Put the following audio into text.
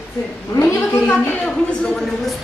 Мені викликати Листом.